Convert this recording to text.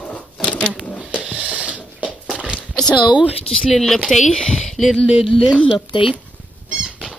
Yeah. So, just a little update. Little update.